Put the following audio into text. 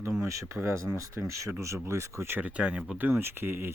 Думаю, що пов'язано з тим, що дуже близько очеретяні будиночки і